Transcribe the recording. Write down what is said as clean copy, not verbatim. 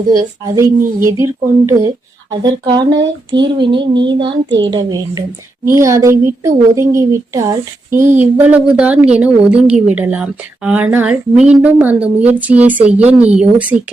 அதை நீ எதிர்கொண்டு அதற்கான தீர்வினை நீதான் தேட வேண்டும். நீ அதை விட்டு ஒதுங்கிவிட்டால் நீ இவ்வளவுதான் என ஒதுங்கிவிடலாம். ஆனால் மீண்டும் அந்த முயற்சியை செய்ய நீ யோசிக்க.